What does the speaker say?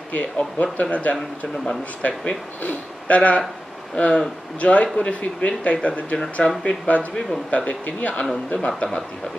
অভ্যর্থনা জানানোর জন্য মানুষ থাকবে। তারা জয় করে ফিরবেন, তাই তাদের জন্য ট্রাম্পেট বাজবে এবং তাদেরকে নিয়ে আনন্দে মাতামাতি হবে।